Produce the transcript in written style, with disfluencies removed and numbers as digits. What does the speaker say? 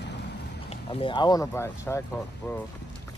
I mean, I want to buy a Trackhawk, bro.